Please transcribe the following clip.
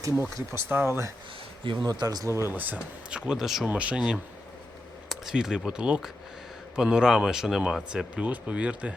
Мокрі поставили, і воно так зловилося. Шкода, що в машині світлий потолок, панорами, що нема. Це плюс, повірте.